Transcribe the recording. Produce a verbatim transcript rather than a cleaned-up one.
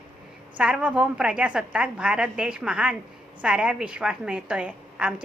सार्वभौम प्रजासत्ताक भारत देश महान, साऱ्या विश्वात मिळतोय. आमच्या.